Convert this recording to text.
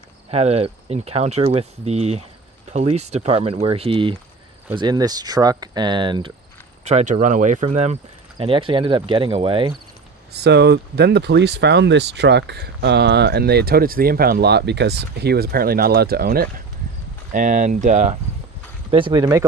Had an encounter with the police department where he was in this truck and tried to run away from them, and he actually ended up getting away. So then the police found this truck and they towed it to the impound lot because he was apparently not allowed to own it. And basically, to make a